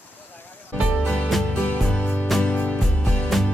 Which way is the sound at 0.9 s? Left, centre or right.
Centre.